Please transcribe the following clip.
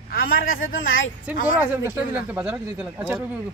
আমার কাছে তো নাই। সিম করো আছে, 10 টাকা দিলাম তো বাজারে কি যাইতে লাগে। আচ্ছা, রুবি, রুবি।